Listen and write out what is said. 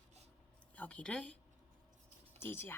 여기를 띄지.